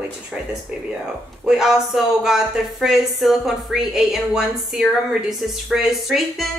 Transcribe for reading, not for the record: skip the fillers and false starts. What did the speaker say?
Wait to try this baby out. We also got the Frizz Silicone Free 8-in-1 Serum, reduces frizz, strengthens